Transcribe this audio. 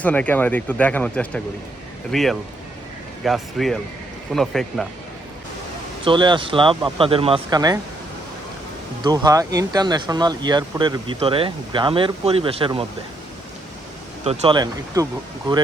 পিছনে ক্যামেরা দিয়ে একটু দেখানোর চেষ্টা করি। রিয়েল গাছ, রিয়েল, কোনো ফেক না। চলে আসলাম আপনাদের মাঝখানে দোহা ইন্টারন্যাশনাল এয়ারপোর্টের ভিতরে গ্রামের পরিবেশের মধ্যে। তো চলেন একটু ঘুরে।